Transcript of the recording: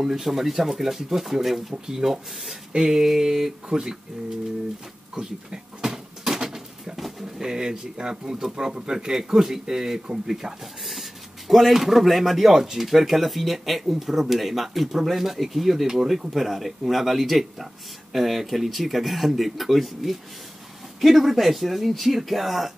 Insomma, diciamo che la situazione è un pochino così, ecco. Sì, appunto proprio perché è così complicata. Qual è il problema di oggi? Perché alla fine è un problema. Il problema è che io devo recuperare una valigetta che è all'incirca grande così, che dovrebbe essere all'incirca